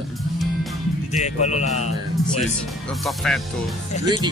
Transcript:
Dite che quello là può Sì, essere. Tanto affetto. Lui.